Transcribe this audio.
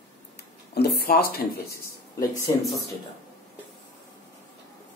On the first hand basis, like census data.